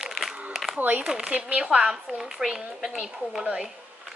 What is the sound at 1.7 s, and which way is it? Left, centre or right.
Speech, centre.